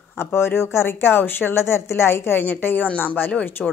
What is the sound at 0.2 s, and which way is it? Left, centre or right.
Speech, left.